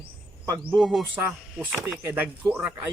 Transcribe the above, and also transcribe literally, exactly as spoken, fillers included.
pagbuhos sa poste kay dagko ra kaayo.